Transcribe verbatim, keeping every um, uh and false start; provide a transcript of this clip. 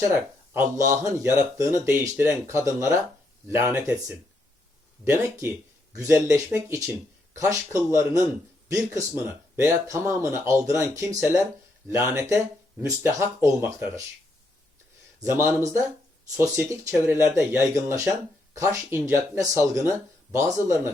Allah'ın yarattığını değiştiren kadınlara lanet etsin. Demek ki güzelleşmek için kaş kıllarının bir kısmını veya tamamını aldıran kimseler lanete müstehak olmaktadır. Zamanımızda sosyetik çevrelerde yaygınlaşan kaş inceltme salgını bazılarını